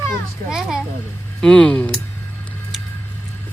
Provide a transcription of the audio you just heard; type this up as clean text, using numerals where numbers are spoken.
হ্যাঁ হ্যাঁ। হুম।